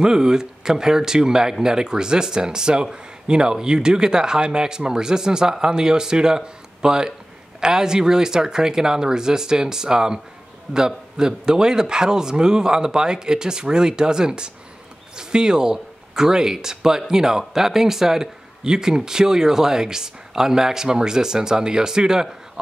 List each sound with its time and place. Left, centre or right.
0.0 s speech: centre